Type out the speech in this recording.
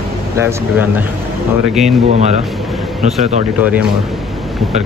Left भी आना है। और अगेन वो हमारा नुसरत ऑडिटोरियम और ऊपर।